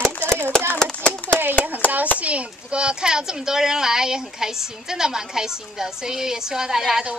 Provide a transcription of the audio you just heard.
难得有这样的机会，也很高兴。不过看到这么多人来，也很开心，真的蛮开心的。所以也希望大家都。